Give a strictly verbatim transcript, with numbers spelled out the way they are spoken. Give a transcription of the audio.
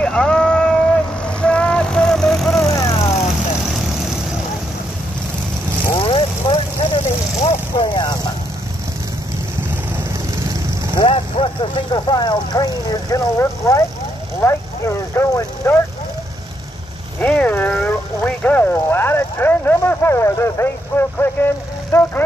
Are not going to make it around. Red Martin and a Wolfram. That's what the single file train is going to look like. Light is going dark. Here we go. Out of turn number four, the pace will quicken. The green.